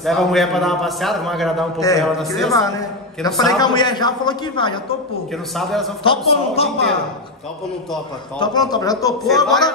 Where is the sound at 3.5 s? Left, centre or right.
Centre.